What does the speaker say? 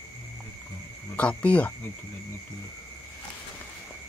Kapi ya? Ngidul.